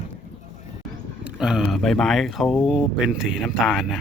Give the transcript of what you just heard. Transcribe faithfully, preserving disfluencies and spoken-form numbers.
เอ่อใบไม้เขาเป็นสีน้ำตาลนะ